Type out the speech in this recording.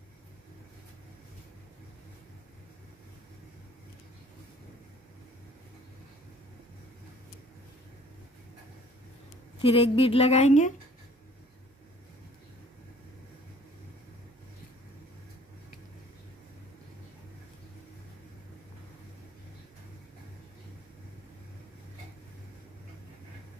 फिर एक बीड लगाएंगे।